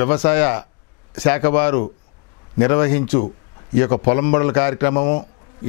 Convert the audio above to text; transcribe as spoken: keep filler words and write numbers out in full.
వ్యవసాయ శాఖ వారు నిర్వహించు ఈ యొక్క పొలం బడుల కార్యక్రమము.